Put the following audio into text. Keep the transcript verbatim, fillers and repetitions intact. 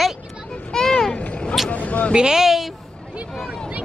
Hey. Behave.